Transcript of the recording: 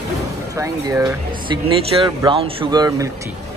Trying their signature brown sugar milk tea.